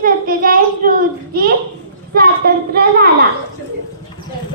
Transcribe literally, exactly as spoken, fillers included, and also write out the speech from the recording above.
सत्तेचाळीस रोजी स्वातंत्र्य झाला.